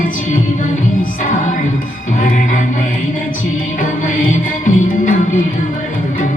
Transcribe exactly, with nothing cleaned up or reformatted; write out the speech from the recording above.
జీవమిస్తాడు. మరణమైన జీవమైన నిన్ను విడువడు.